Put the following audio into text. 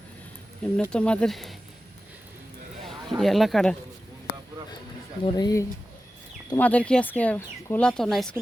এমনি তোমাদের এই এলাকাটা বড়ই। তোমাদের কি আজকে খোলা তো না স্কুল?